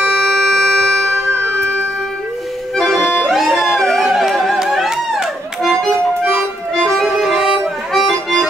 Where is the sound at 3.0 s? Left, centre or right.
Left.